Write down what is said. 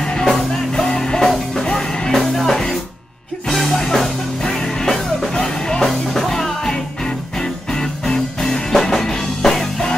On that cold, cold, working the night, consumed by concentrated fear of those who occupy. Can't find.